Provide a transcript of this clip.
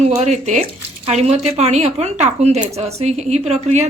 वर येते आणि मग ते पाणी आपण टाकून द्यायचं. असं ही प्रक्रिया.